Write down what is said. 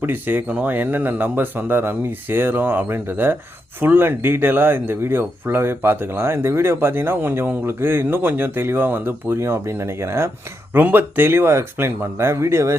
எப்படி சேர்க்கணும், என்னென்ன நம்பர்ஸ் வந்தால் ரம்மி சேரும் அப்படின்றத ஃபுல் அண்ட் டீட்டெயிலாக இந்த வீடியோ ஃபுல்லாகவே பார்த்துக்கலாம். இந்த வீடியோ பார்த்தீங்கன்னா கொஞ்சம் உங்களுக்கு இன்னும் கொஞ்சம் தெளிவாக வந்து புரியும் அப்படின்னு நினைக்கிறேன். ரொம்ப தெளிவாக எக்ஸ்பிளைன் பண்ணுறேன். வீடியோவை.